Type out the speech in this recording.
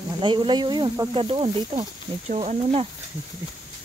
Malayo-layo yun. Pagka doon, dito. Medyo ano na.